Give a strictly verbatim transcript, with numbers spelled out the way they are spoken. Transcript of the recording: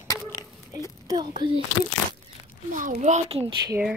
It fell because it hit my rocking chair.